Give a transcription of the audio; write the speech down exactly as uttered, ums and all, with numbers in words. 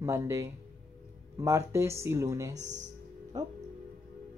Monday. Martes y lunes. Oh.